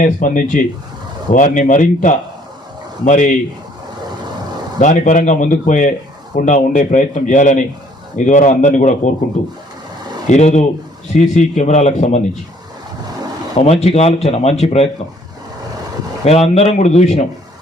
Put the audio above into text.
స్పందించి వారిని మరింత మరి దాని పరంగా ముందుకు పోయేకుండా ఉండే ప్రయత్నం చేయాలని మీ ద్వారా అందరినీ కూడా కోరుకుంటూ, ఈరోజు సీసీ కెమెరాలకు సంబంధించి ఒక మంచి ఆలోచన, మంచి ప్రయత్నం. మేము అందరం కూడా చూసినాం.